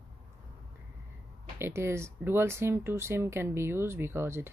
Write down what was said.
It is dual SIM, two SIM can be used because it